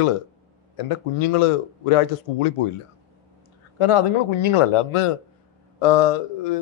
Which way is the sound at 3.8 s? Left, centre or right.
Left.